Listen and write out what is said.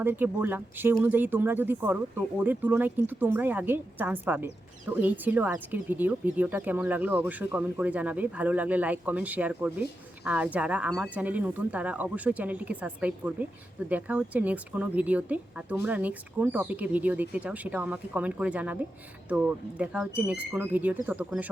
তোমাদেরকে বললাম সেই অনুযায়ী তোমরা যদি করো তো ওদের তুলনায় কিন্তু তোমরাই আগে চান্স পাবে। তো এই ছিল আজকের ভিডিও। ভিডিওটা কেমন লাগলো অবশ্যই কমেন্ট করে জানাবে, ভালো লাগলে like comment share করবে। আর যারা আমার চ্যানেলে নতুন তারা অবশ্যই চ্যানেলটিকে সাবস্ক্রাইব করবে। তো দেখা হচ্ছে নেক্সট কোনো ভিডিওতে। আর তোমরা নেক্সট কোন টপিকে ভিডিও দেখতে চাও সেটাও আমাকে কমেন্ট করে জানাবে। তো দেখা হচ্ছে নেক্সট কোনো ভিডিওতে, ততক্ষণে।